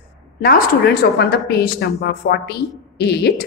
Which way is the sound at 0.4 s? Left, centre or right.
Left.